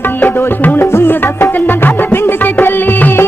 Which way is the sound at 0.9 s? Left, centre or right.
Left.